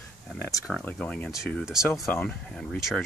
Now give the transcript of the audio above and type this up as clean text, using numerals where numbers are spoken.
And that's currently going into the cell phone and recharging.